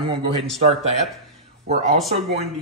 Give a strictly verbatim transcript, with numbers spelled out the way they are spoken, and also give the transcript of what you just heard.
I'm gonna go ahead and start that. We're also going to